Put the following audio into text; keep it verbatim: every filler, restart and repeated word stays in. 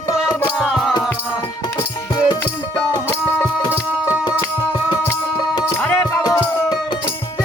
বাবা যেদিন তাহা আরে বাবা।